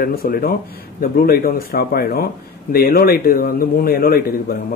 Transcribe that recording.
சொல்லிடும். இந்த ப்ளூ லைட்டும் வந்து ஸ்டாப் ஆகிடும். இந்த எல்லோ லைட்டு வந்து 3 எல்லோ லைட் இருக்குது பாருங்க.